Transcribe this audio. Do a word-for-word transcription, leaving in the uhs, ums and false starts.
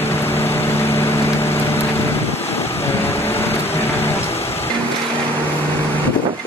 (no speech)